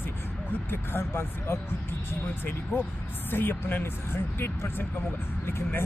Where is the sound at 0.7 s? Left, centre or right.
Left.